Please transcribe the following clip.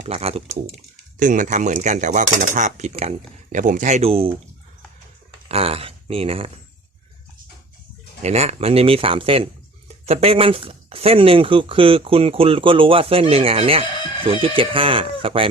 ราคาถูกๆ ซึ่งมันทำเหมือนกันแต่ว่าคุณภาพผิดกัน เดี๋ยวผมจะให้ดู นี่นะฮะ เห็นนะ มันจะมี3เส้น สเปคมันเส้นหนึ่งคือคุณก็รู้ว่าเส้นหนึ่งอ่ะเนี้ย0.75 square.